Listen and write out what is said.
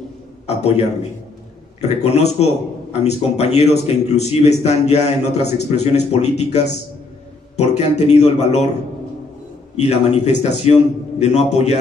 Apoyarme. Reconozco a mis compañeros que inclusive están ya en otras expresiones políticas porque han tenido el valor y la manifestación de no apoyar.